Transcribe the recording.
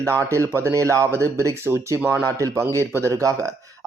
நாட்டில் 17வது பிரிக்ஸ் உச்சி மாநாட்டில் பங்கேற்பதற்காக.